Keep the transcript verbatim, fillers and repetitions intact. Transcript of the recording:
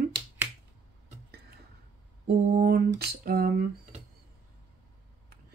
Und ähm,